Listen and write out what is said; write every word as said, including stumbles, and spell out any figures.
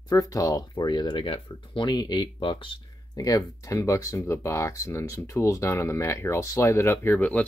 Thrift haul for you that I got for twenty-eight bucks. I think I have ten bucks into the box and then some tools down on the mat here. I'll slide that up here, but let's